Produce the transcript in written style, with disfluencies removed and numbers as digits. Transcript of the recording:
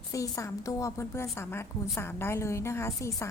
4 3 ตัวเพื่อนๆสามารถคูณ 3 ได้เลยนะคะ 4